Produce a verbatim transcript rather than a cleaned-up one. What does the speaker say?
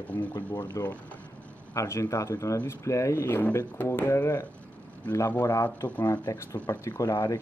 Comunque il bordo argentato intorno al display e un back cover lavorato con una texture particolare.